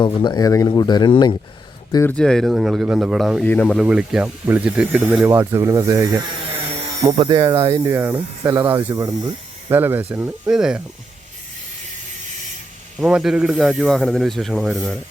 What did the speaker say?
നോക്കുന്ന ഏതെങ്കിലും കൂട്ടുകാരുണ്ടെങ്കിൽ തീർച്ചയായും നിങ്ങൾക്ക് ബന്ധപ്പെടാം. ഈ നമ്പറിൽ വിളിക്കാം. വിളിച്ചിട്ട് കിട്ടുന്നില്ല വാട്സപ്പിൽ മെസ്സേജ് അയക്കാം. 37,000 രൂപയാണ് സെല്ലർ ആവശ്യപ്പെടുന്നത്. വില പേശലിന് വിധേയമാണ്. അപ്പോൾ മറ്റൊരു കിടുക്കാച്ചി വാഹനത്തിന്റെ വിശേഷങ്ങൾ വരുന്നവരെ.